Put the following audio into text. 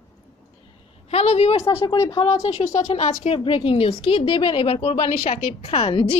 Hello viewers, আশা করি ভালো আছেন, সুস্থ আছেন। আজকের ব্রেকিং নিউজ কি দেবেন এবার কোরবানি শাকিব খান? জি।